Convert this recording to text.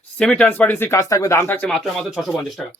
Semi transparency কাজ থাকবে, দাম থাকছে মাত্র মাত্র 650 টাকা।